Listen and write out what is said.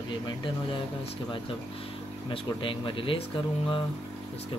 ये मेंटेन हो जाएगा। इसके बाद जब मैं इसको टैंक में रिलीज़ करूँगा, इसके।